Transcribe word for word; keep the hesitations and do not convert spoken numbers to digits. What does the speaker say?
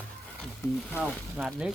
สีข้าวขนาดเล็ก